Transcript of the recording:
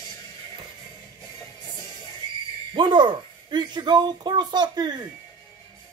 Winner, Ichigo Kurosaki!